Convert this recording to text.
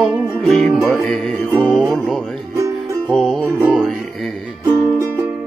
Lima e holoi, holoi ē.